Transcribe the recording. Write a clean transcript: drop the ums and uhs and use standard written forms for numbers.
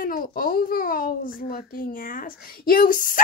Overalls looking ass. You.